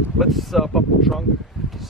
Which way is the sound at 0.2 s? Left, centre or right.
Centre.